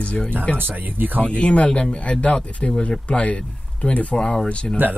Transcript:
You can say you can't email them. I doubt if they will reply in 24 hours. You know. No,